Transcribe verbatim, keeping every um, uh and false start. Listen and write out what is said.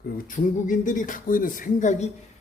그리고 중국인들이 갖고 있는 생각이.